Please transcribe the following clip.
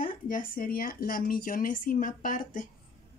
Ya sería la millonésima parte.